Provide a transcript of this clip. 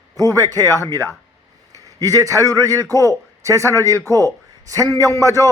고백해야 합니다. 이제 자유를 잃고 재산을 잃고 생명마저.